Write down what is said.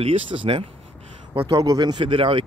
Né? O atual governo federal.